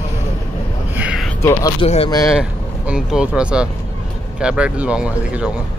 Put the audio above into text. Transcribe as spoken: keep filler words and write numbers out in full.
तो अब जो है मैं उनको थोड़ा सा कैब राइड दिलवाऊँगा, लेके जाऊँगा।